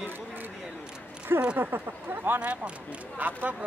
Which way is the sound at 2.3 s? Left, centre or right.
Right.